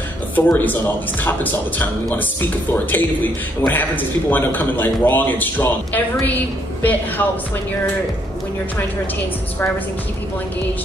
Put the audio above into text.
Authorities on all these topics all the time. We want to speak authoritatively, and what happens is people wind up coming like wrong and strong. Every bit helps when you're trying to retain subscribers and keep people engaged.